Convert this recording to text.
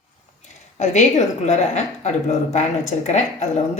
அது வேகிறதுக்குள்ளார அடுப்பில் ஒரு பேன் வச்சுருக்கிறேன். அதில் வந்து